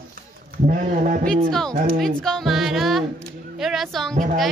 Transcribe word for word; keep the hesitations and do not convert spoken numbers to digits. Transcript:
बिच गाउँ बिच गाउँमा आएर एउटा सङ्गीत गाएँ।